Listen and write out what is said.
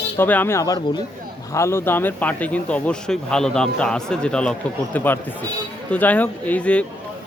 তবে আমি আবার বলি, ভালো দামের পাটে কিন্তু অবশ্যই ভালো দামটা আছে, যেটা লক্ষ্য করতে পারতেছি। তো যাই হোক, এই যে।